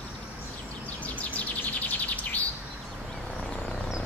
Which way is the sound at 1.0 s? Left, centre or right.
Left.